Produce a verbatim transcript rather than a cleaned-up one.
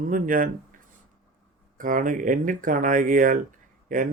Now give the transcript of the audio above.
ഞാൻ കാണു എന്നിൽ കാണായ്കയാൽ.